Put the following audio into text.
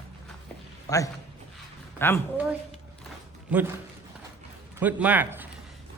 ไป นำ โอ้ย มืด มืดมาก